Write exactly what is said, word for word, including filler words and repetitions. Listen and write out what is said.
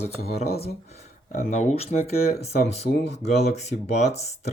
Цього разу наушники Samsung Galaxy Buds.